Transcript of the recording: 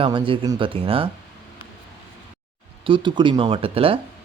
அமைஞ்சிருக்குன்னு பார்த்தீங்கன்னா தூத்துக்குடி மாவட்டத்தில்.